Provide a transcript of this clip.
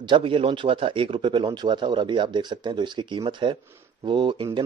जब ये लॉन्च हुआ था 1 रुपये पे लॉन्च हुआ था और अभी आप देख सकते हैं जो इसकी कीमत है वो इंडियन।